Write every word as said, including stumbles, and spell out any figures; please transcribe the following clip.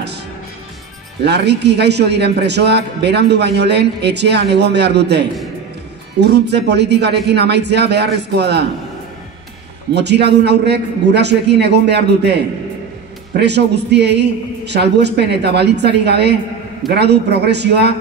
Larriki gaixo diren presoak berandu baino lehen etxean egon behar dute. Urruntze politikarekin amaitzea beharrezkoa da. Motxiladun haurrek gurasoekin egon behar dute. Preso guztiei salbuespen eta baldintzarik gabe gradu progresioa.